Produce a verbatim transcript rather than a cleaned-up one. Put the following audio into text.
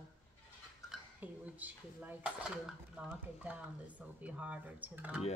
He, which he likes to knock it down. This will be harder to knock. Yeah.